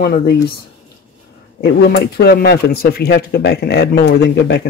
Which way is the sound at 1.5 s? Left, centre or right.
Left.